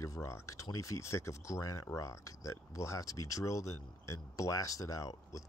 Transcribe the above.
Of rock, 20 feet thick of granite rock that will have to be drilled and blasted out with